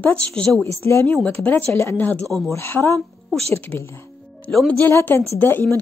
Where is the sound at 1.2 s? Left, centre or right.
Left.